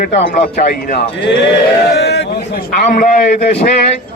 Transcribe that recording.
এটা আমরা চাই না। আমরা এদেশে।